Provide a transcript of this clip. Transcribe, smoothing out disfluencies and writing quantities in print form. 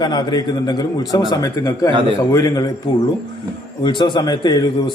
ആഗ്രഹിക്കുന്നുണ്ടെങ്കിലും ഉത്സവ സമയത്ത് നിങ്ങൾക്ക് അതിനുള്ള സൗകര്യങ്ങൾ ഇപ്പോൾ ഉള്ളൂ. ഉത്സവ സമയത്ത് 7 ദിവസം.